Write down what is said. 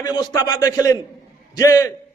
মোস্তাফা দেখলেন যে।